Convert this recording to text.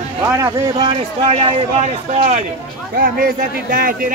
Bora ver, bora, escolhe aí, bora, escolhe. Camisa de 10,